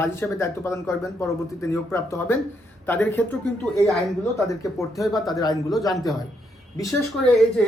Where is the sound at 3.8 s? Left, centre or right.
Centre.